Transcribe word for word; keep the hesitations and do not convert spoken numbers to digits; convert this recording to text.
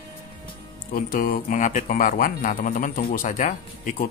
Untuk mengupdate pembaruan. Nah, teman-teman tunggu saja, ikut.